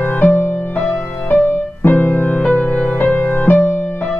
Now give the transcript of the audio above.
(no speech)